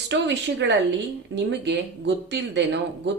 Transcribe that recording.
ಎಷ್ಟೋ ವಿಷಯಗಳಲ್ಲಿ ನಿಮಗೆ ಗೊತ್ತಿಲ್ಲದೇನೋ.